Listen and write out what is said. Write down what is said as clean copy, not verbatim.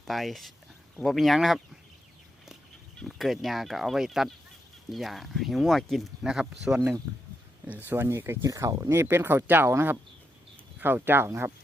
ตาย บ่เป็นหยังนะครับ เกิดหญ้าก็เอาไว้ตัด หญ้าให้งัวกินนะครับ ส่วนหนึ่ง ส่วนนี้ก็กินข้าวนี่เป็นข้าวเจ้านะครับ ข้าวเจ้านะครับ